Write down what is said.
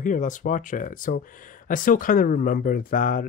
Here, let's watch it. So I still kind of remember that.